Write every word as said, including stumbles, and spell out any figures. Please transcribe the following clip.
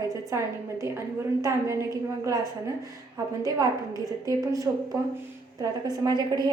चाळणीमध्ये आणि वरून तांब्यानं किंवा ग्लासानं आपण ते वाटून घ्यायचं, ते पण सोपं. तर आता कसं माझ्याकडे हे.